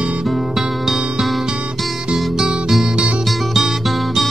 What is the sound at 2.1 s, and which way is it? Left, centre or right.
Music, centre.